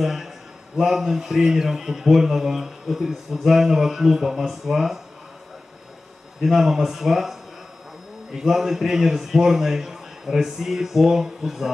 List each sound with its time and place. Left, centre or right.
0.0 s a man's voice: centre
6.4 s a man's voice: centre